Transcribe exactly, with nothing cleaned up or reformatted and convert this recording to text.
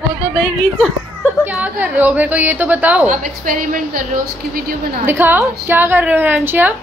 वो तो नहीं खींचा। क्या कर रहे हो मेरे को ये तो बताओ। आप एक्सपेरिमेंट कर रहे हो, उसकी वीडियो बना दिखाओ क्या कर रहे हो अंशी आप?